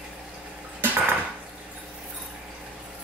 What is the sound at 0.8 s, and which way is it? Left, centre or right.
Dishes, right.